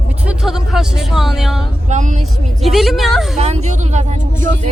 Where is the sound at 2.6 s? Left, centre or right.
Centre.